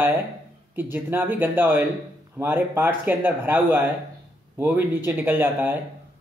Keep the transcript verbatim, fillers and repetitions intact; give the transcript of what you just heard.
है कि जितना भी गंदा ऑयल हमारे पार्ट्स के अंदर भरा हुआ है वो भी नीचे निकल जाता है।